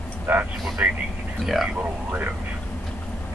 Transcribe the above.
That's what they need. Yeah. To be able to live.